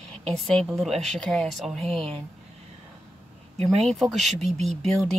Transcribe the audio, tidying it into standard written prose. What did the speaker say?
and save a little extra cash on hand. Your main focus should be building.